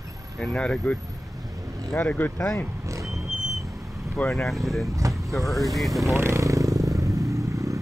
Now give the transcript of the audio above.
And not a good time for an accident so early in the morning.